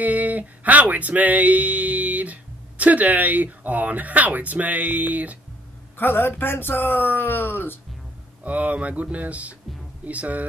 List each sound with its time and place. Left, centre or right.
0.0 s speech: right
5.9 s speech: left
8.5 s speech: right